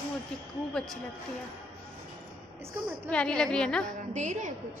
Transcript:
मूर्ति खूब अच्छी लगती है। इसका मतलब प्यारी लग रही है ना? दे रहे हैं कुछ।